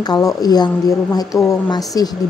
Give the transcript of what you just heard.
Kalau yang di rumah itu masih di